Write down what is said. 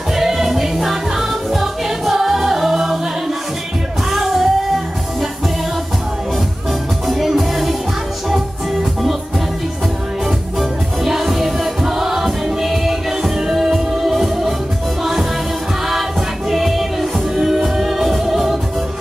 Fühlt sich von uns doch geboren. Power, das wäre fein. Denn wer nicht anschleppt, muss kräftig sein. Ja, wir bekommen nie genug von einem attraktiven Zug.